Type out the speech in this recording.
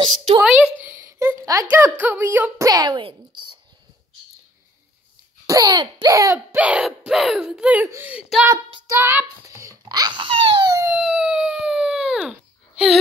Destroy it? I gotta cover your parents. Bam, bam, bam, bam, bam. Stop, stop. Ah!